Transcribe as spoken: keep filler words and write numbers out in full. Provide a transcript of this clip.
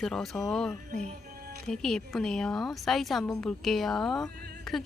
들어서 네, 되게 예쁘네요. 사이즈 한번 볼게요. 크기.